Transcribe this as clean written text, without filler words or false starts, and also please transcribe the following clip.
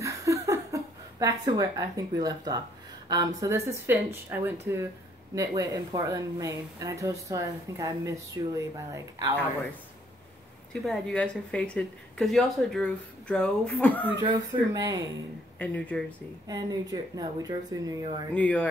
Back to where I think we left off. So this is Finch. I went to Knitwit in Portland, Maine, and I told you I think I missed Julie by like hours. Too bad you guys are fated, because you also drove. We drove through Maine. And New Jersey. And New Jersey. No, we drove through New York. New York.